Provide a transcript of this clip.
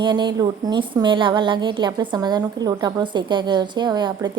અને લોટની સ્મેલ આવવા લાગે એટલે આપણે સમજવાનું કે લોટ આપણો શેકાઈ ગયો છે. હવે આપણે